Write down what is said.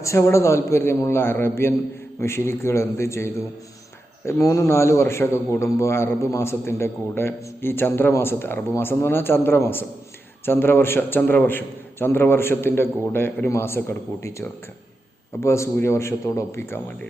കച്ചവട താല്പര്യമുള്ള അറേബ്യൻ മുശ്രിക്കുകൾ എന്ത് ചെയ്തു? 3-4 വർഷമൊക്കെ കൂടുമ്പോൾ അറബ് മാസത്തിന്റെ കൂടെ ഈ ചന്ദ്രമാസത്തെ, അറബ് മാസം എന്ന് പറഞ്ഞാൽ ചന്ദ്രമാസം, ചന്ദ്രവർഷത്തിന്റെ കൂടെ ഒരു മാസമൊക്കെ കൂട്ടിച്ചേർക്കുക. അപ്പോൾ സൂര്യവർഷത്തോട് ഒപ്പിക്കാൻ വേണ്ടിയിട്ട്.